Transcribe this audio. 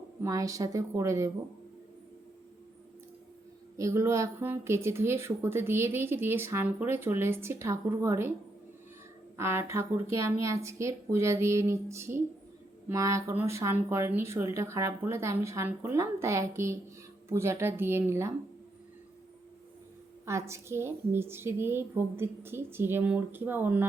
মায়ের সাথে করে দেব। এগুলো এখন কেচে ধুয়ে শুকোতে দিয়ে দিয়েছি, দিয়ে স্নান করে চলে এসেছি ঠাকুর ঘরে। আর ঠাকুরকে আমি আজকে পূজা দিয়ে নিচ্ছি। মা এখনও স্নান করেনি, শরীরটা খারাপ বলে তাই আমি স্নান করলাম, তাই আর কি পূজাটা দিয়ে নিলাম। আজকে মিছরি দিয়েই ভোগ দিচ্ছি, চিড়ে মুড়কি বা অন্য।